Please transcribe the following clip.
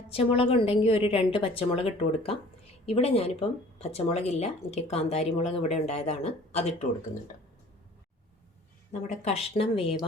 പച്ചമുളകുണ്ടെങ്കിൽ ഒരു 2 പച്ചമുളക് ഇട്ട് കൊടുക്കാം. ഇവിടെ ഞാനിപ്പം പച്ചമുളകില്ല, എനിക്ക് കാന്താരി മുളക് ഇവിടെ ഉണ്ടായതാണ്, അതിട്ട് കൊടുക്കുന്നുണ്ട്. നമ്മുടെ കഷ്ണം വേവാൻ.